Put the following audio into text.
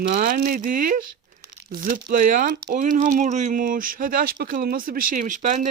Bunlar nedir? Zıplayan oyun hamuruymuş. Hadi aç bakalım nasıl bir şeymiş. Ben de